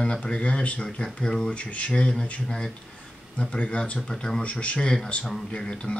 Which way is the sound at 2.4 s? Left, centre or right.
Centre.